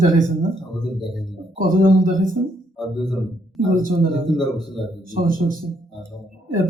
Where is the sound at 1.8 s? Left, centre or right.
Right.